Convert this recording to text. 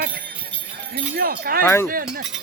કાંઈ છે નહીં.